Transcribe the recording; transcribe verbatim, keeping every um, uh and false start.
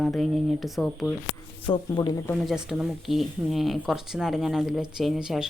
അത് കഴിഞ്ഞ് കഴിഞ്ഞിട്ട് സോപ്പ് സോപ്പും പൊടിയിലിട്ടൊന്ന് ജസ്റ്റ് ഒന്ന് മുക്കി കുറച്ച് നേരം ഞാൻ അതിൽ വെച്ച് കഴിഞ്ഞ ശേഷം.